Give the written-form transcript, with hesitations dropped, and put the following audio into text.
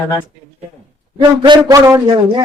இவன் பேரு கோடவன்.